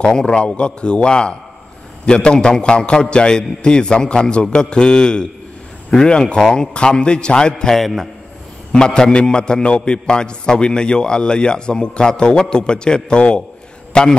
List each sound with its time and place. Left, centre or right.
0.0 s a man's voice: centre
7.7 s a man's voice: centre
8.7 s a man's voice: centre